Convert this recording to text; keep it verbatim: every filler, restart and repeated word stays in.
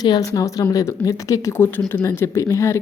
చేయాల్సిన అవసరం లేదు, నెత్తికెక్కి కూర్చుంటుందని చెప్పి నిహారిక.